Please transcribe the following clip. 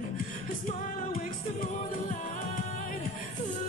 Her smile awakes the northern light.